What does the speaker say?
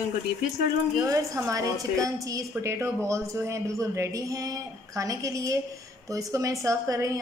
उनको deep freeze कर लूँगी। व्यूअर्स, हमारे चिकन चीज़ पोटैटो बॉल्स जो हैं बिल्कुल रेडी हैं खाने के लिए। तो इसको मैं सर्व कर रही हूँ।